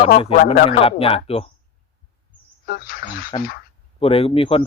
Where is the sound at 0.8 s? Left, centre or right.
Left.